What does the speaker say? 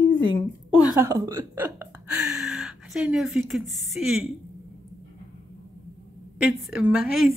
Amazing. Wow. I don't know if you can see. It's amazing.